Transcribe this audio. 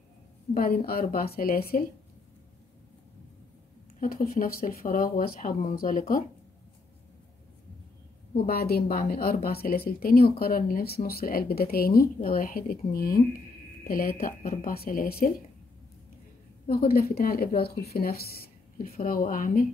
وبعدين 4 سلاسل، هدخل في نفس الفراغ واسحب منزلقة، وبعدين بعمل 4 سلاسل تاني وأكرر لنفس نص القلب ده تاني، يبقى 1 2 3 4 سلاسل، واخد لفتين على الإبرة وادخل في نفس الفراغ واعمل.